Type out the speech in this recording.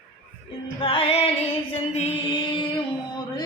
Indrayani Senthi.